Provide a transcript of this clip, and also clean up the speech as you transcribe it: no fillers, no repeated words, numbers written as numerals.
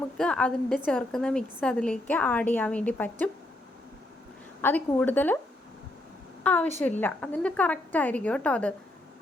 നമുക്ക് അതിന്റെ ചേർക്കുന്ന മിക്സ് അതിലേക്ക് ആഡ് ചെയ്യാൻ വേണ്ടി പറ്റും. അത് കൂടുതൽ ആവശ്യമില്ല, അതിന്റെ കറക്റ്റായിരിക്കും കേട്ടോ അത്.